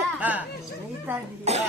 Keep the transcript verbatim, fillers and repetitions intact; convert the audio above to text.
ஆ. நீ தாண்டி.